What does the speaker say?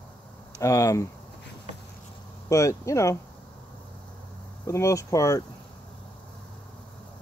But, you know, for the most part,